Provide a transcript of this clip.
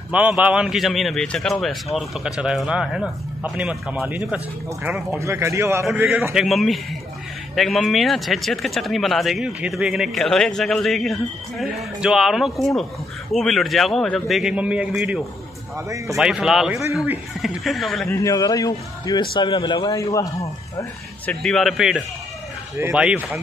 मामा बाबान की जमीन बेचा करो बस, और तो कच रहे हो ना, है ना, अपनी मत कमा लीजिए कच। घर में पहुंच गए खड़ी हो वहां पर। एक मम्मी ना छेद छेद के चटनी बना देगी, खेत बेचने कह रहो एक शकल देगी जो आ रहा ना कूड़ वो भी लुट जाएगा जब देखेगी मम्मी एक वीडियो। तो भाई फिलहाल करो यू हिस्सा भी ना मिला हुआ है यू सिड्डी वाले पेड़। तो भाई।